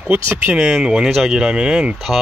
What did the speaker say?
꽃이 피는 원예작이라면은 다